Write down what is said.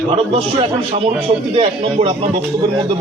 ভারতবর্ষ এখন সামরিক শক্তিতে এক নম্বর, আপনার বক্তব্যের মধ্যে।